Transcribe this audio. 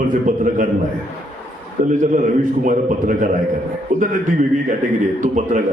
पत्रकार नाही. तर त्याच्यातला रवीश कुमार पत्रकार आहे का नाही? बोलतात, ती वेगळी कॅटेगरी आहे, तो पत्रकार.